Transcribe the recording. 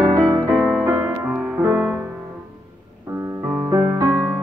(no speech)